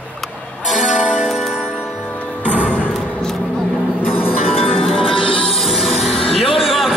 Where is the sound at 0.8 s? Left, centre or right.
Right.